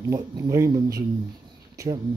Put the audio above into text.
Lehman's in Kenton.